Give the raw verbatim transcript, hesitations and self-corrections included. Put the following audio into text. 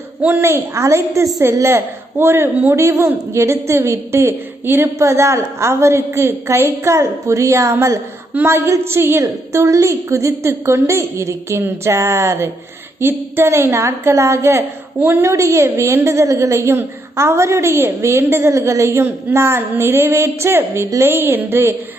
உன்னை அழைத்து செல்ல ஒரு முடிவும் எடுத்துவிட்டு இருப்பதால் அவருக்கு கை கால் புரியாமல் மகிழ்ச்சியில் துள்ளி குதித்து கொண்டு இருக்கின்றார். இத்தனை நாட்களாக உன்னுடைய வேண்டுதல்களையும் அவருடைய வேண்டுதல்களையும் நான் நிறைவேற்றவில்லை என்று.